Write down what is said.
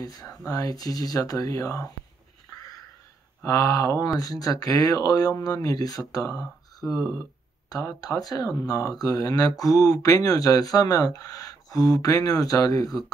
나의 지지자들이여. 아, 오늘 진짜 개 어이없는 일이 있었다. 다제였나? 그 옛날 구 베뉴 자리, 서면 구 베뉴 자리.